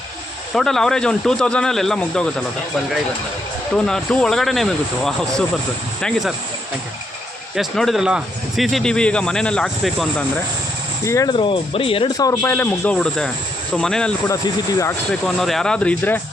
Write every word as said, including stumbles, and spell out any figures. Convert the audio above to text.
Total average ಒಂದು two ತೌಸಂಡಲ್ಲಿ ಎಲ್ಲ ಮುಗ್ದೋಗುತ್ತಲ್ಲ sir? ಒಳಗಡೆ ಬಂದ. ಟೂ ನಾ ಟೂ ಒಳಗಡೆನೇ ಮುಗಿತು. Wow, super sir. Thank you sir, thank you. ಎಷ್ಟು ನೋಡಿದ್ರಲ್ಲ, C C T V ಈಗ ಮನೆಯಲ್ಲಿ ಹಾಕ್ಸ್ಬೇಕು ಅಂತಂದರೆ ಈಗ ಹೇಳಿದ್ರು ಬರೀ ಎರಡು ಸಾವಿರ ರೂಪಾಯಲ್ಲೇ ಮುಗ್ದೋಗ್ಬಿಡುತ್ತೆ. ಸೊ ಮನೆಯಲ್ಲಿ ಕೂಡ C C T V ಹಾಕ್ಸ್ಬೇಕು ಅನ್ನೋರು ಯಾರಾದರೂ ಇದ್ದರೆ.